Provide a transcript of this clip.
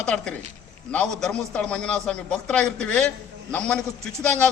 ಮಾತಾಡ್ತೀರಿ. ನಾವು ಧರ್ಮಸ್ಥಳ ಮಂಜುನಾಥ ಸ್ವಾಮಿ ಭಕ್ತರಾಗಿರ್ತೀವಿ, ನಮ್ಮನೆ ಚುಚ್ಚಿದಂಗ.